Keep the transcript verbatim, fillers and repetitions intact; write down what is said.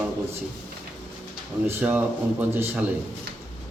করছি। উনিশশো উনপঞ্চাশ সালে।